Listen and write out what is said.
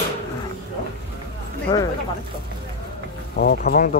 근데 이제 거의 다 말했어. 가방도.